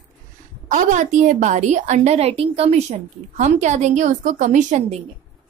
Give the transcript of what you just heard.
अब आती है बारी अंडरराइटिंग कमीशन की। हम क्या देंगे उसको? कमीशन देंगे।